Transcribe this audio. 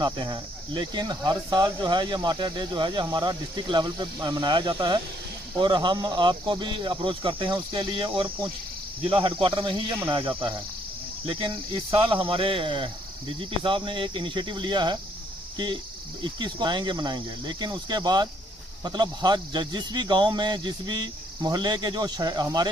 मनाते हैं, लेकिन हर साल जो है ये मार्टियर डे जो है ये हमारा डिस्ट्रिक्ट लेवल पे मनाया जाता है और हम आपको भी अप्रोच करते हैं उसके लिए, और पुंछ जिला हेडक्वार्टर में ही ये मनाया जाता है। लेकिन इस साल हमारे डीजीपी साहब ने एक इनिशिएटिव लिया है कि 21 को आएंगे मनाएंगे, लेकिन उसके बाद मतलब हर जिस भी गांव में, जिस भी मोहल्ले के जो हमारे।